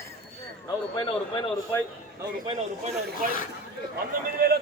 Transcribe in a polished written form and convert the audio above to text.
9 రూపాయలు, 9 రూపాయలు, 9 రూపాయలు, 9 రూపాయలు, 9 రూపాయలు, 9 రూపాయలు, 19,000.